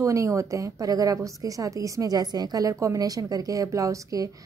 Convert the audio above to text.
नहीं होते हैं, पर अगर आप उसके साथ इसमें जैसे हैं कलर कॉम्बिनेशन करके है ब्लाउज़ के।